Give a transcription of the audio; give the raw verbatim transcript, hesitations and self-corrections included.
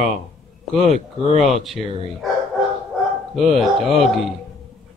Good girl, Cherry. Good doggy.